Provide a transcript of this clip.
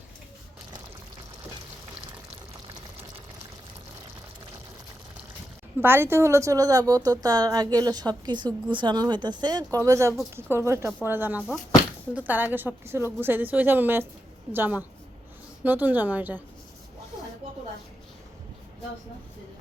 বাড়িতে হলো চলে যাব, তো তার আগে হলো সব কিছু গুছানো হইতাছে। কবে যাব কি করবো এটা পরে জানাবো, কিন্তু তার আগে সব কিছু লোক গুছাই দিচ্ছে। ওই যে আমার মেয়ের জামা, নতুন জামা এটা।